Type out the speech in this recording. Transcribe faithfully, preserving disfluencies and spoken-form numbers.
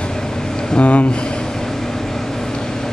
Um,